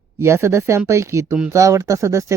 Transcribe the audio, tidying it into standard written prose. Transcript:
या सदस्यांपैकी तुमचा आवडता सदस्य?